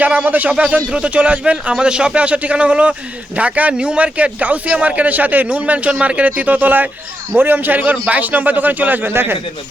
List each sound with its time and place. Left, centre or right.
0.3 s a man's voice: right